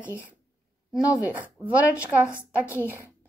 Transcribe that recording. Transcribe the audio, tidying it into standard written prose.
Takich nowych woreczkach, takich.